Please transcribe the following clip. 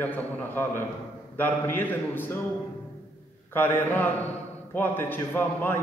Viața monahală, dar prietenul său, care era poate ceva mai